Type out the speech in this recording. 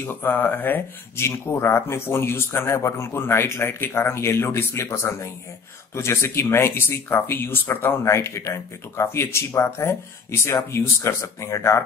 है जिनको रात में फोन यूज करना है बट उनको नाइट लाइट के कारण येलो डिस्प्ले पसंद नहीं है। तो जैसे कि मैं इसे काफी यूज करता हूँ नाइट के टाइम पे, तो काफी अच्छी बात है, इसे आप यूज कर सकते हैं। डार्क।